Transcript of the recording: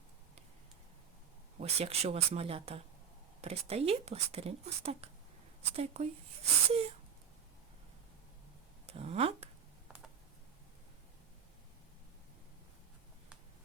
Ось якщо у вас, малята, пристає пластилін, ось так, стекою, і все. Так.